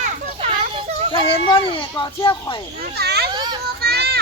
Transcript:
จะเห็นว่านี่กองเชียร์ข่อย